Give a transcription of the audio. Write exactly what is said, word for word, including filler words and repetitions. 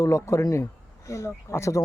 Lock করেনি? কেউ lock করে। আচ্ছা তো।